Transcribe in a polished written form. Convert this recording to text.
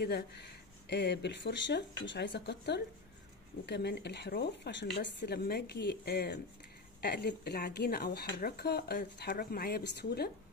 كده بالفرشة، مش عايزة أكتر، وكمان الحراف عشان بس لما اجي اقلب العجينة أو احركها تتحرك معايا بسهولة.